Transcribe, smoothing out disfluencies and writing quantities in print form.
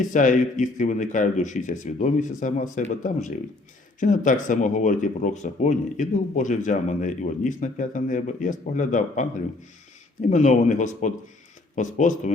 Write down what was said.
Сяє від іскри виникає в душі ця свідомість і сама себе там живить. Чи не так само говорить і пророк Софоній: "І Дух Божий взяв мене і одніс на п'яте небо, і я споглядав ангелів, іменованих господством.